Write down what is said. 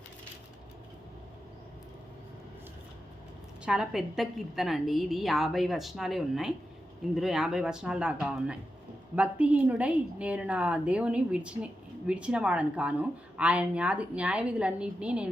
చాలా పెద్ద కీర్తన అండి ఇది. 50 వచనాలే ఉన్నాయి ఇందులో, 50 వచనాల దాకా ఉన్నాయి. భక్తిహీనుడై నేను నా దేవుని విడిచిన వాడను కాను, ఆయన న్యాయ విధులన్నింటినీ నేను.